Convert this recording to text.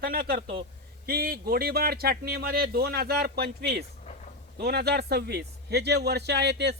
प्रार्थना करतो की गोडीबार छाटणीमध्ये 2025 2026 हे जे वर्ष आहे ते.